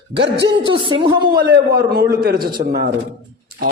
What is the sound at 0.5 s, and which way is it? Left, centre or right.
Speech, right.